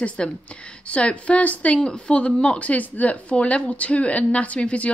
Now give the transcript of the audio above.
System. So first thing for the mocks is that for level 2 anatomy and physiology.